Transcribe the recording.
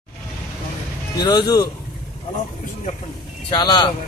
ఈరోజు చాలా.